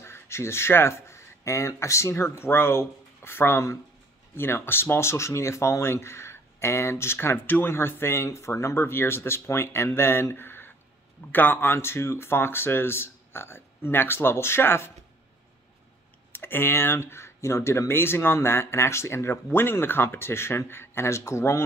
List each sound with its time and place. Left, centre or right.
0.0 s speech: left
16.3 s speech: left